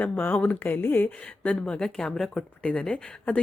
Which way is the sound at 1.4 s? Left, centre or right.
Left.